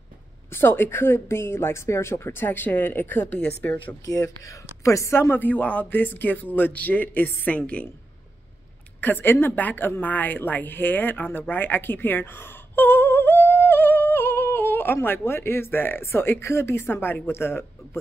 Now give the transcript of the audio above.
So it could be like spiritual protection. It could be a spiritual gift. For some of you all, this gift legit is singing. Because in the back of my like head on the right, I keep hearing, oh, I'm like, what is that? So it could be somebody with a